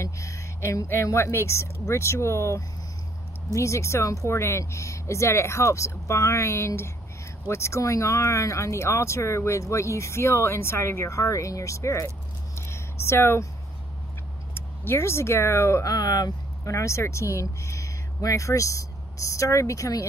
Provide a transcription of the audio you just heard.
And what makes ritual music so important is that it helps bind what's going on on the altar with what you feel inside of your heart and your spirit. So years ago, when I was 13, when I first started becoming